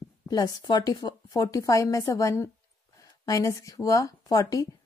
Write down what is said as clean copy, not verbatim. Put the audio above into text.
Plus 45 में से 1 minus हुआ 40।